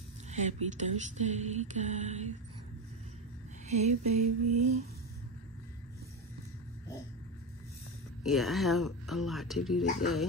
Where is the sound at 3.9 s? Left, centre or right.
Right.